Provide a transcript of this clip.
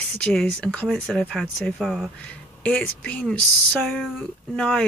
Messages and comments that I've had so far, it's been so nice.